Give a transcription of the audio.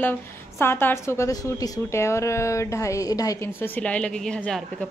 मतलब 700-800 का तो सूट ही सूट है और 250-300 सिलाई लगेगी, 1000 रुपये का।